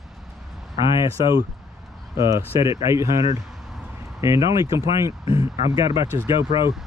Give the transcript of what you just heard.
ISO set at 800. And the only complaint I've got about this GoPro